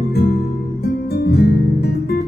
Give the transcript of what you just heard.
(no speech)